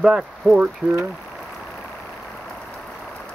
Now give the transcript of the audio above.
Back porch here.